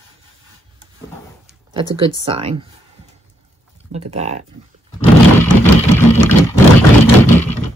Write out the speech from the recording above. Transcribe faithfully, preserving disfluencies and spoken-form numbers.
That's a good sign. Look at that.